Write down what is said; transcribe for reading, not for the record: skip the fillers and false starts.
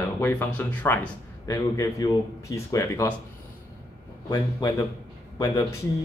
Wave function thrice, then it will give you p squared, because when the p